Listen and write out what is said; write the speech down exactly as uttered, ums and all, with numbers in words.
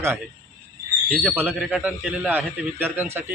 आहे. हे जे फलक रेखाटन केलेलं आहे ते विद्यार्थ्यांसाठी.